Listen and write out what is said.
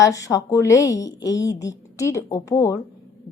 সকলেই এই দিকটির ওপর।